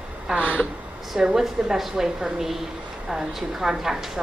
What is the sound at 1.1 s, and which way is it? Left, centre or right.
A woman's voice, centre.